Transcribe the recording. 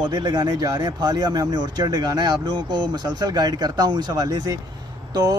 पौधे लगाने जा रहे हैं। फालिया में हमने ऑर्चर्ड लगाना है। आप लोगों को मुसलसल गाइड करता हूँ इस हवाले से। तो।